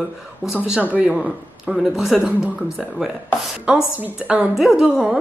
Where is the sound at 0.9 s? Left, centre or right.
Right.